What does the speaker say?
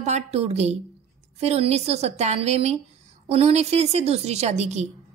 बाद टूट गई। फिर 1997 में उन्होंने फिर से दूसरी शादी की।